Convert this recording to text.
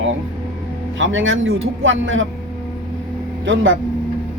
2ทำอย่างนั้นอยู่ทุกวันนะครับ จนแบบ